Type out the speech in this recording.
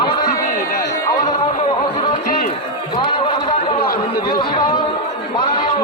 আমাদের মধ্যে উপস্থিত হচ্ছেন জয়নগর বিধানসভার প্রিয় বিধায়ক মাননীয়।